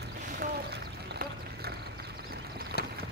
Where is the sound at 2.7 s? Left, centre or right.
Right.